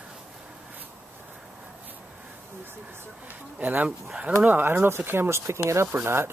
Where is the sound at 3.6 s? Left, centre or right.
Right.